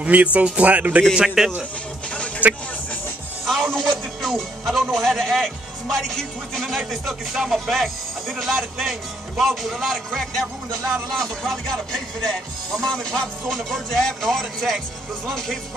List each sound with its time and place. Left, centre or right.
0.0 s speech: right
1.1 s a man's voice: centre
2.4 s speech: right
3.4 s music: centre
4.9 s speech: centre
6.5 s speech: centre